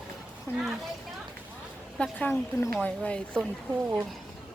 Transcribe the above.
อันนี้ ระฆังเพิ่นห้อยไว้ต้นโพธิ์